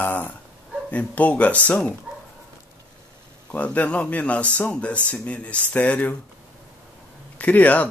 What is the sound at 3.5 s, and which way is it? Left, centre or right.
Speech, left.